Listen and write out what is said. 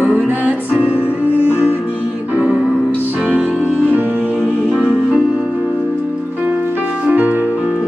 夏に欲しい。